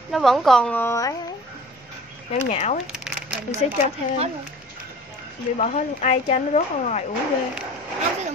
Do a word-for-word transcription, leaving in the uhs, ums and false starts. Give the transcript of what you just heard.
Nó vẫn còn ấy, ấy. Nhão nhão ấy. Mình sẽ cho thêm. Bị bỏ hết luôn. Ai cho nó rớt ra ngoài uống ghê.